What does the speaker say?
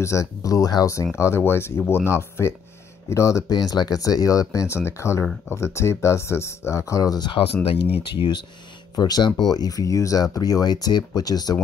Use a blue housing, otherwise it will not fit. It all depends, like I said, it all depends on the color of the tape. That's the color of this housing that you need to use. For example, if you use a 308 tape, which is the